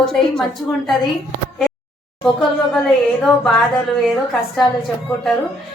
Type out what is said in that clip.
పోతాయి, మంచిగా ఉంటుంది. ఒకరికొకరు ఏదో బాధలు ఏదో కష్టాలు చెప్పుకుంటారు.